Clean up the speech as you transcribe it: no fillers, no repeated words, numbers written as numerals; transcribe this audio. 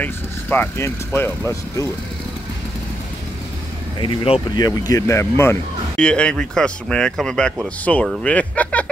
Spot N12. Let's do it. Ain't even open yet. We getting that money. Be an angry customer, man, coming back with a sword, man.